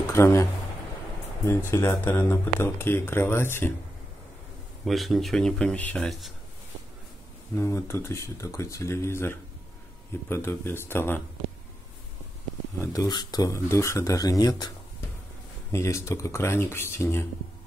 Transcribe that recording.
Кроме вентилятора на потолке и кровати, больше ничего не помещается. Ну вот тут еще такой телевизор и подобие стола. А душа даже нет. Есть только краник в стене.